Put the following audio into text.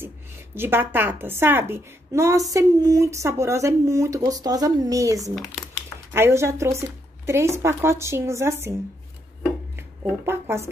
De batata, sabe? Nossa, é muito saborosa, é muito gostosa mesmo. Aí, eu já trouxe 3 pacotinhos assim. Opa, quase.